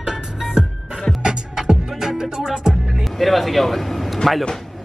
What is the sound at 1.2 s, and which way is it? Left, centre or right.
Music, centre.